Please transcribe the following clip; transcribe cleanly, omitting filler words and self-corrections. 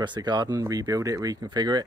Across the garden, rebuild it, reconfigure it.